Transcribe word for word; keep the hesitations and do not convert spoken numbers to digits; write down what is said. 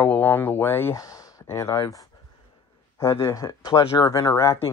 Along the way, and I've had the pleasure of interacting.